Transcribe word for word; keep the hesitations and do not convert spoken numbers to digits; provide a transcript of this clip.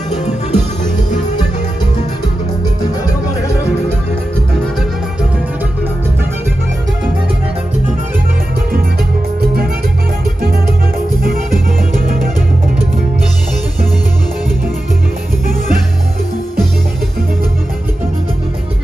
(no speech)